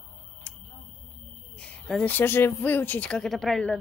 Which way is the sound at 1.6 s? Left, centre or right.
Centre.